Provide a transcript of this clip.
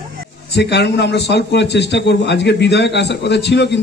সেই কারণগুলো আমরা সলভ করার চেষ্টা করব। আজকে বিধায়ক আসার কথা ছিল, কিন্তু।